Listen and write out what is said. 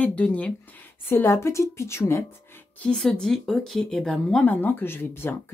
Denier, c'est la petite pitchounette qui se dit, ok, et ben moi maintenant que je vais bien, que